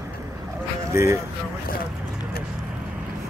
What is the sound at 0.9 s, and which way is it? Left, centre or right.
Speech, right.